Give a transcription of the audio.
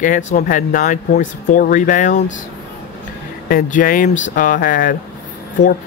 Anselem had 9 points, 4 rebounds. And James had 4.